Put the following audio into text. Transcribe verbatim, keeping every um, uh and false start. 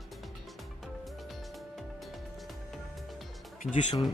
pięćdziesiąt.